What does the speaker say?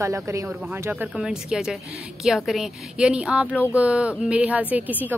निकाला करें और वहाँ जाकर कमेंट्स किया करें। यानी आप लोग मेरे ख्याल से किसी का।